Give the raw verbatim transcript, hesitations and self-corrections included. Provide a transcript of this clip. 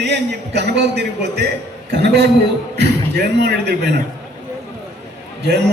అని చెప్పి కన్నబాబు తిరిగిపోతే కన్నబాబు జగన్మోహన్ రెడ్డి తిరిగిపోయినాడు. జగన్మోహన్.